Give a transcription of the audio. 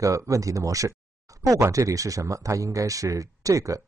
个问题的模式。不管这里是什么，它应该是这个。